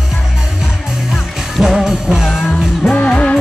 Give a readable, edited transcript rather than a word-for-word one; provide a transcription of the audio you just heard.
เพราะความรั